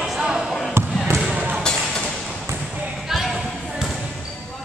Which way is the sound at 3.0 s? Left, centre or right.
Centre.